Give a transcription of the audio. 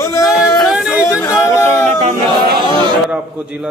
बार आपको जिला।